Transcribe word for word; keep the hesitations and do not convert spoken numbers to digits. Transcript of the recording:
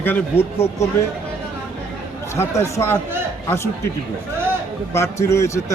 এখানে ভোট প্রয়োগ করবে সাতাশশো আট আটষট্টিটি ভোট। প্রার্থী রয়েছে।